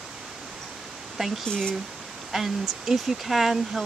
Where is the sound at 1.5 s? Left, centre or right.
Left.